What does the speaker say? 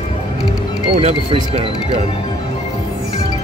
Oh, another free spin. Good.